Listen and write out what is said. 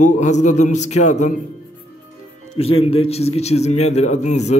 Bu hazırladığımız kağıdın üzerinde çizgi çizdiğim yerlere adınızı,